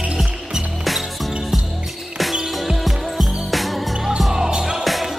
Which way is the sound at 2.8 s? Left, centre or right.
Centre.